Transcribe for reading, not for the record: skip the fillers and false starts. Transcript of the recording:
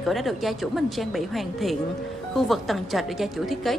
Cửa đã được gia chủ mình trang bị hoàn thiện. Khu vực tầng trệt được gia chủ thiết kế.